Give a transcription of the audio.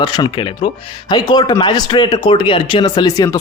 ದರ್ಶನ್ ಕೇಳಿದ್ರು. High court magistrate ಕೋರ್ಟ್ಗೆ ಅರ್ಜಿಯನ್ನು ಸಲ್ಲಿಸಿ ಅಂತ.